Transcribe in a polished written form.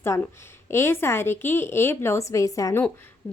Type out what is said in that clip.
ఏ శారీకి ఏ బ్లౌజ్ వేశాను.